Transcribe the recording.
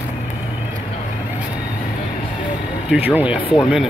Dude, you're only at 4 minutes.